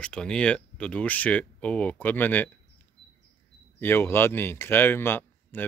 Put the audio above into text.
Što nije, doduše ovo kod mene je u hladnijim krajevima. Ne.